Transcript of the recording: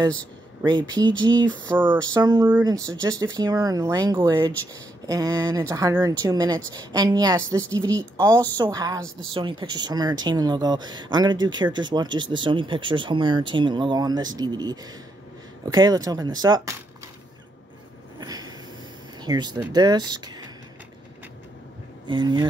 Rated PG for some rude and suggestive humor and language, and it's 102 minutes. And yes, this DVD also has the Sony Pictures Home Entertainment logo. I'm going to do Characters Watches the Sony Pictures Home Entertainment logo on this DVD. Okay, let's open this up. Here's the disc. And yes,